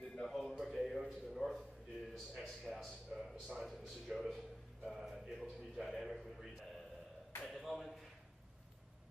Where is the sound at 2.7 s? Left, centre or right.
Centre.